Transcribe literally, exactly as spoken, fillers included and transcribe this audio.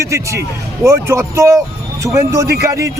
দিচ্ছি। ও যত শুভেন্দু অধিকারী।